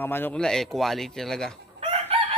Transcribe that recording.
Manok nila eh quality talaga.